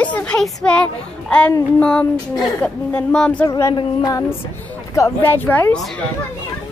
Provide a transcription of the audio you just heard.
This is a place where mums and they've got the mums are remembering mums. They've got a red rose.